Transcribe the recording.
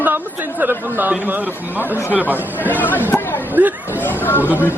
Mı senin tarafından Benim mı? tarafımdan şöyle bak. Burada büyük.